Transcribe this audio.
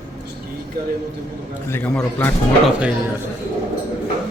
એટલે કે અમારો પ્લાન્ટ મોટો થઈ રહ્યો છે.